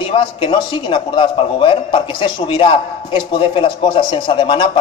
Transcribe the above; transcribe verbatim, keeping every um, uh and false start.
Que no siguin acordades pel govern, perquè ser sobirà és poder fer les coses sense demanar.